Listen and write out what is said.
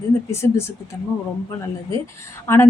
இந்த பிசுபிசுப்பு தன்மை ரொம்ப நல்லது. ஆனால்.